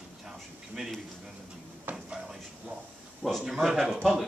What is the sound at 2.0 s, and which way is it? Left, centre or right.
Speech, centre.